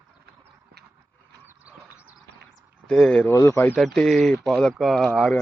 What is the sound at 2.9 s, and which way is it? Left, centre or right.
Speech, centre.